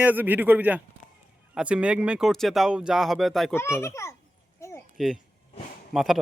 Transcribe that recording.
Video করবি যা। আজকে মেঘ মেঘ করছে, তাও যা হবে তাই করতে হবে। কি মাথাটা?